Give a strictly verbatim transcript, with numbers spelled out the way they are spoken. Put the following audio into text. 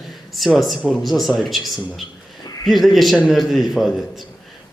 Sivasspor'umuza sahip çıksınlar. Bir de geçenlerde de ifade ettim.